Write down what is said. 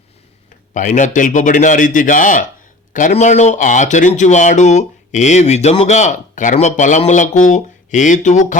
పైన తెలుపబడిన రీతిగా కర్మను ఆచరించువాడు ఏ విధముగా కర్మ ఫలములకు హేతువు.